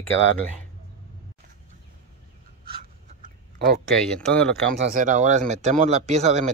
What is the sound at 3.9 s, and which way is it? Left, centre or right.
Speech, centre.